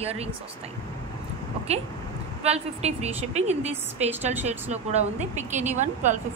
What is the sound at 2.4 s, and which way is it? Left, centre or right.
Speech, centre.